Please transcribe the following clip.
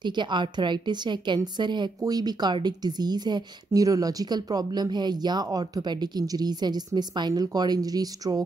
ठीक है, आर्थराइटिस है, कैंसर है, कोई भी कार्डिक डिजीज़ है, न्यूरोलॉजिकल प्रॉब्लम है या ऑर्थोपेडिक इंजरीज हैं जिसमें spinal cord injury, stroke.